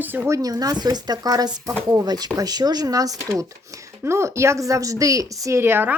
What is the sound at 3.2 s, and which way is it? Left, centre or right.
Speech, right.